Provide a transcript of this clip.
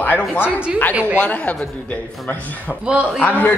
I don't want to have a due date for myself. It's your due date, babe. Well, you I'm here